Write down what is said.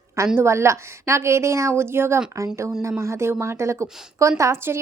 అందువల్ల నాకు ఏదైనా ఉద్యోగం అంటూ ఉన్న మహాదేవ్ మాటలకు కొంత ఆశ్చర్యం.